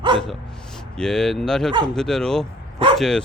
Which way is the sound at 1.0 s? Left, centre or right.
Centre.